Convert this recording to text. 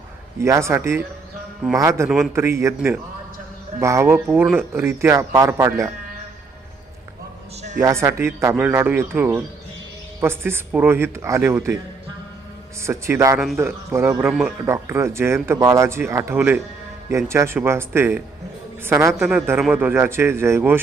यासाठी महाधन्वंतरी यज्ञ भावपूर्णरित्या पार पाडल्या. यासाठी तामिळनाडू येथून 35 पुरोहित आले होते. सच्चिदानंद परब्रह्म डॉक्टर जयंत बाळाजी आठवले यांच्या शुभहस्ते सनातन धर्मध्वजाचे जयघोष.